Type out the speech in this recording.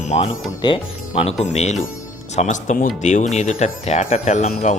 మానుకుంటే మనకు మేలు. సమస్తము దేవుని ఎదుట తేట తెల్లంగా.